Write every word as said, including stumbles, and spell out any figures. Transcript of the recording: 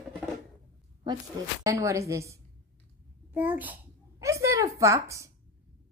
What's this? And what is this? Dog. Is that a fox?